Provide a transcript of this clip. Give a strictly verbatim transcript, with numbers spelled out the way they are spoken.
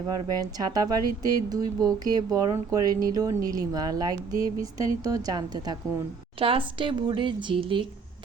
পারবেন। ছাতাবাড়িতে দুই বউকে বরণ করে নিল নীলিমা। লাইক দিয়ে বিস্তারিত জানতে থাকুন। ট্রাস্টে বোর্ডের ঝিলিক।